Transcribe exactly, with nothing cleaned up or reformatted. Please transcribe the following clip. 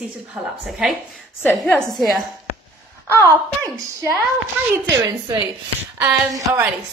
Seated pull-ups, okay? So who else is here? Oh, thanks, Shell. How you doing, sweet? Um, alrighty.